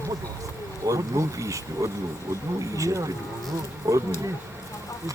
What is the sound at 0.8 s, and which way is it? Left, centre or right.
Speech, right.